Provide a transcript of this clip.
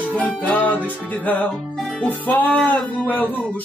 Vontades que lhe dão. O fado é luz.